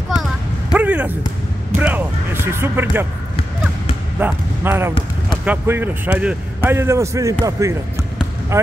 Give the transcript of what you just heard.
Kola. Prvi razred. Bravo, jesi super đak? Da. Da, naravno. A kako igraš? Ajde, ajde da vas vidim kako igrate.